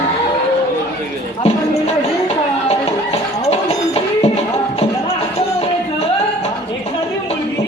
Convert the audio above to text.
आता मेला हे काय? अहो मुलगी, त्याला असं म्हणायचं, एखादी मुलगी.